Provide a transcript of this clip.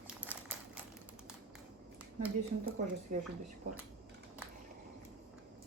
Надеюсь, он такой же свежий до сих пор.